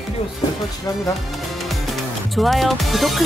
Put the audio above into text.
큐리오스를 설치를 합니다. 좋아요, 구독.